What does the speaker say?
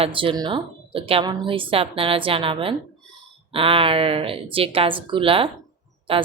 জন্য। তো কেমন হয়েছে আপনারা জানাবেন। আর যে কাজগুলা।